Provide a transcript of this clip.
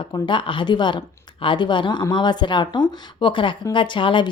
కాకుండా ఆదివారం అమావాస్య రావటం ఒక రకంగా చాలా.